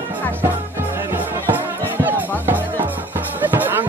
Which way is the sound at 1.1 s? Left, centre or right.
Right.